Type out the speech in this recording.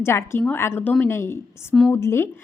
জার্কিংও একদমই নেই, স্মুথলি।